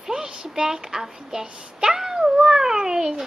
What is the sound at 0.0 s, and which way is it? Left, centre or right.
A woman's voice, centre.